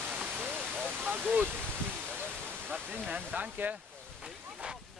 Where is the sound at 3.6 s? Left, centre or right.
Right.